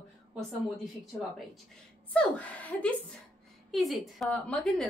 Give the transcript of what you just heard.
O să modific ceva pe aici. So, this is it. Mă gândesc.